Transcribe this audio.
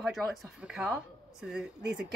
Hydraulics off of a car. So these are